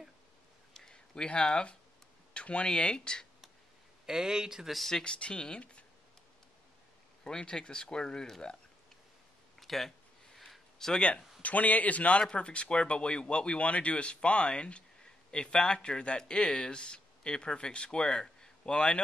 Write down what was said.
We have 28 a to the 16th. We're going to take the square root of that. Okay. So again, 28 is not a perfect square, but what we want to do is find a factor that is a perfect square. Well, I know